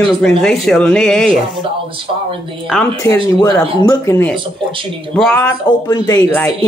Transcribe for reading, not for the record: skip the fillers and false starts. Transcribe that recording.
Immigrants, they selling their ass. I'm telling you what I'm looking at. Broad open daylight.